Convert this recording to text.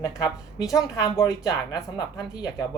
นะครับ มีช่องทางบริจาคนะสำหรับท่านที่อยากจะบ